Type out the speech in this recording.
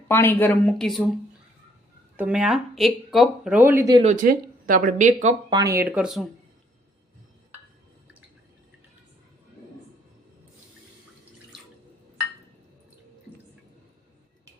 પાણી ગરમ મૂકીશું. તો મેં આ 1 કપ રવો લીધેલો છે, તો આપણે 2 કપ પાણી એડ કરશું.